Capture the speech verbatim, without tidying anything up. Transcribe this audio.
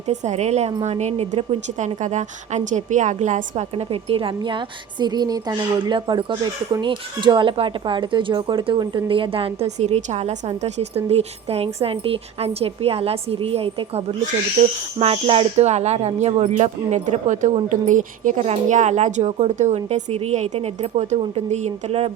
అయితే సరేలే అమ్మా, నేను నిద్రపుంచుతాను కదా అని చెప్పి ఆ గ్లాస్ పక్కన పెట్టి రమ్య సిరిని తన ఒడిలో పడుకోబెట్టుకుని జోలపాట పాడుతూ జోకొడుతూ ఉంటుంది. దాంతో సిరి చాలా సంతోషిస్తుంది. Thanks aunty అని చెప్పి అలా సిరి అయితే కబుర్లు చెబుతూ మాట్లాడుతూ అలా రమ్య ఒడిలో నిద్రపోతూ ఉంటుంది. ఇక రమ్య అలా జోకొడుతూ ఉంటే సిరి అయితే నిద్రపోతూ ఉంటుంది. ఇంతలో.